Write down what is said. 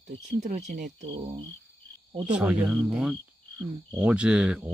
또 힘들어지네 또. 얻어 걸렸는데. 자기는 뭐 응. 어제.